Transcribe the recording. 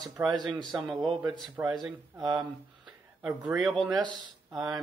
Surprising, some a little bit surprising. Agreeableness.